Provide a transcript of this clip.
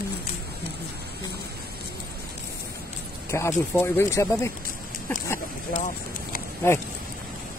Cat having 40 winks there, Bobby? I've got my glasses. Hey.